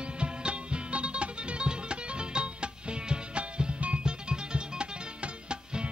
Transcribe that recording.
(no speech)